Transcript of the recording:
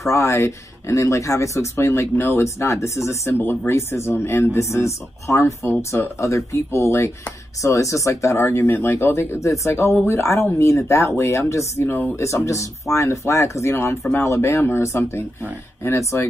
Pride, and then like having to explain like, no, it's not. This is a symbol of racism and this is harmful to other people. Like, so it's just like that argument, like, oh, it's like, oh, well, I don't mean it that way. I'm just, you know, I'm just flying the flag because, you know, I'm from Alabama or something. Right. And it's like,